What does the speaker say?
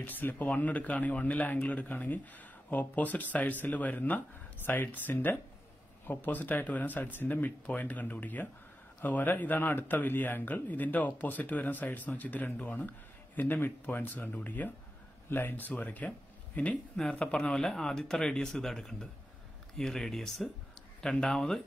സൈഡ്സിൽ ഇപ്പോൾ 1 എടുക്കുകയാണെങ്കിൽ, 1-ൽ ആംഗിൾ എടുക്കുകയാണെങ്കിൽ ഓപ്പോസിറ്റ് സൈഡ്സിൽ വരുന്ന സൈഡ്സിന്റെ ഓപ്പോസിറ്റ് ആയിട്ട് വരുന്ന സൈഡ്സിന്റെ മിഡ് പോയിന്റ് കണ്ടുപിടിക്കുക. അതുപോലെ ഇതാണ് അടുത്ത വലിയ ആംഗിൾ, ഇതിന്റെ ഓപ്പോസിറ്റ് വരുന്ന സൈഡ്സ് എന്ന് വെച്ചാൽ ഇത് രണ്ടുമാണ്, ഇതിന്റെ മിഡ് പോയിന്റ്സ് കണ്ടുപിടിക്കുക, ലൈൻസ് വരയ്ക്കുക. ഇനി നേരത്തെ പറഞ്ഞ പോലെ ആദ്യത്തെ റേഡിയസ് ഇതാ എടുക്കേണ്ടത്, ഈ റേഡിയസ്, രണ്ടാമത്.